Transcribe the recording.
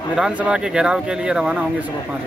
विधानसभा के घेराव के लिए रवाना होंगे सुबह 5।